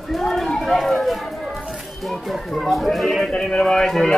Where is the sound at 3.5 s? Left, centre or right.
Centre.